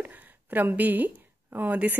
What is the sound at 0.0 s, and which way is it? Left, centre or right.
A woman's voice, right.